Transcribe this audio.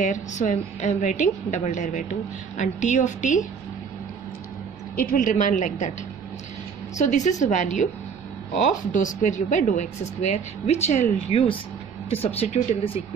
So I am writing double derivative, and t of t, it will remain like that. So this is the value of dou square u by dou x square, which I will use to substitute in this equation.